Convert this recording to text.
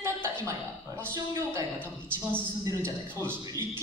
経った今や、ファッション業界が多分一番進んでるんじゃないか。そうですね。一気